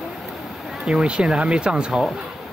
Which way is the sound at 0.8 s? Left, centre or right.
Centre.